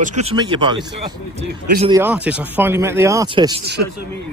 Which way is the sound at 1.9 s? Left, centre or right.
Centre.